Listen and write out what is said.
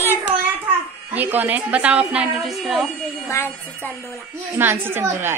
ये कौन है बताओ, अपना इंट्रोड्यूस कराओ। हिमांशु चंदोला।